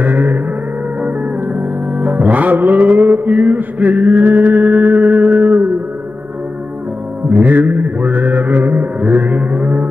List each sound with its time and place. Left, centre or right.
0.0 s gong: right
1.5 s music: right
7.2 s mantra: right